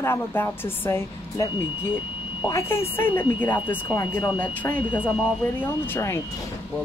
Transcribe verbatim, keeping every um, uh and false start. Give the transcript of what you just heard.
I'm about to say, let me get, oh, I can't say let me get out this car and get on that train because I'm already on the train. Well,